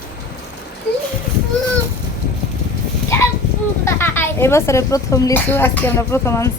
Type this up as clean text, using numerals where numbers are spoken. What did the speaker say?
এবছরের প্রথম লিচু আজকে আমরা প্রথম আনছি।